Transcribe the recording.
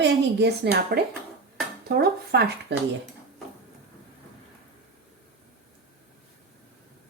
અહીં ગેસને આપણે થોડો ફાસ્ટ કરીએ.